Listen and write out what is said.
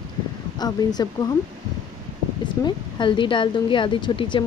अब इन सबको हम इसमें हल्दी डाल दूँगी आधी छोटी चम्मच।